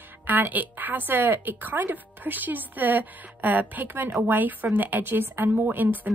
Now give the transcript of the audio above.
And it has it kind of pushes the pigment away from the edges and more into the